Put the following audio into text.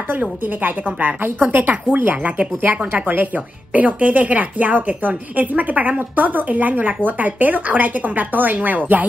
Y los útiles que hay que comprar. Ahí contesta Julia, la que putea contra el colegio. Pero qué desgraciados que son. Encima que pagamos todo el año la cuota al pedo, ahora hay que comprar todo de nuevo. Y ahí